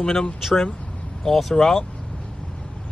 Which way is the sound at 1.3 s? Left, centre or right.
Centre.